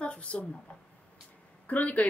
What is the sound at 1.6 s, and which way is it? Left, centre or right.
Speech, left.